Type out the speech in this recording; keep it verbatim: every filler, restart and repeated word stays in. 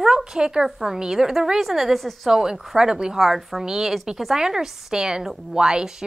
Real kicker for me, the, the reason that this is so incredibly hard for me is because I understand why she